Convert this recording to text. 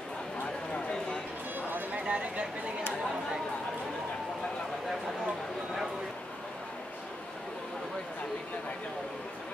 और मैं डायरेक्ट घर पे लेके जाऊँगा।